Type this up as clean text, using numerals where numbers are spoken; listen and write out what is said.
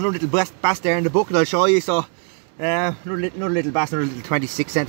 Another little bass there in the bucket, I'll show you. So another little bass, another little 26 cm.